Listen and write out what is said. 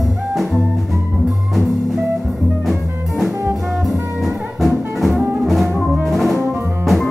(no speech)